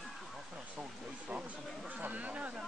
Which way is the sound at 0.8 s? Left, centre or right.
Right.